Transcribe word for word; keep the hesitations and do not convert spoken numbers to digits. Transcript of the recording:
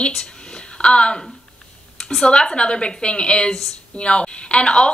Um, so that's another big thing is, you know, and also